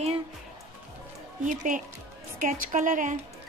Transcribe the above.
ये पे sketch colour है।